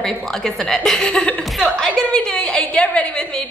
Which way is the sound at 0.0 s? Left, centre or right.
Centre.